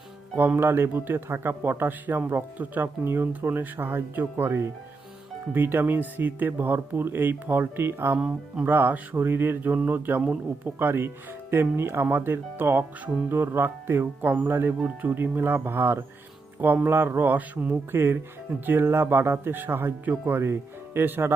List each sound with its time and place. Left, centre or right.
0.3 s a man's voice: right